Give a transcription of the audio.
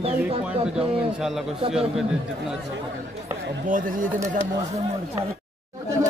एक पॉइंट पे जाऊँगा इंशाअल्लाह, कोशिश करूँगा जितना अच्छा हो सके। और बहुत अच्छी थे मेरे साथ मौसम और।